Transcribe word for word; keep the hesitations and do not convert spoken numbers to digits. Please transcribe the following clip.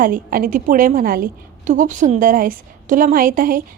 झाली आणि ती पुढे म्हणाली, तू खूप सुंदर आहेस. तुला माहीत आहे?